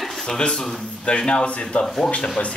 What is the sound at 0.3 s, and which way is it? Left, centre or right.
A man's voice, left.